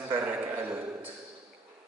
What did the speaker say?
Emberek előtt.